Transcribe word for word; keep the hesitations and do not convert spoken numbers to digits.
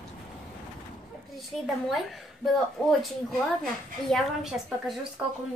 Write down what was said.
Пришли домой, было очень холодно, и я вам сейчас покажу, сколько у меня.